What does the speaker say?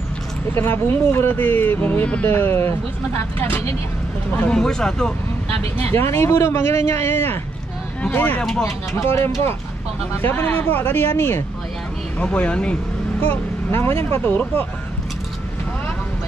Ini kena bumbu berarti, bumbunya pedes. Bumbu cuma satu, cabenya dia. Oh, bumbu satu. Cabenya. Jangan ibu dong panggilnya Nyak ya, Nyak. Empok aja, empok. Empok deh, empok. Siapa namanya, Pok? Tadi Yani ya? Oh, Yani. Oh, Bo Yani. Kok namanya empat huruf, Pok?